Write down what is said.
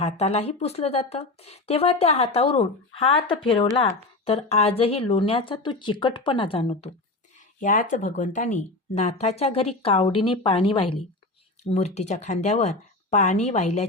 हातालाही पुसलं जातं. तेव्हा त्या हातावरून हात फिरवला तर आजही लोण्याचा तो चिकटपणा जाणवतो. याच भगवंतानी नाथाच्या घरी कावडीने पाणी वाहिले. मूर्तीच्या खांद्यावर पाणी वाहिल्या.